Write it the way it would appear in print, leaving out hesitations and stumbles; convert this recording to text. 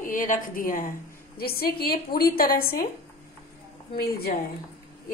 ये रख दिया है, जिससे कि ये पूरी तरह से मिल जाए।